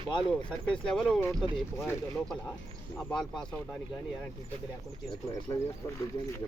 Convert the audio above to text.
Ball surface level ఉంటుంది లోపల. ఆ బాల్ పాస్ అవడానికి కానీ ఎలాంటి ఇబ్బంది లేకుండా చేసుకోవాలి. ఎట్లా చేస్తారు డిజైన్?